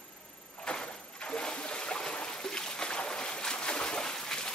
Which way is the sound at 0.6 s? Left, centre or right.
Left.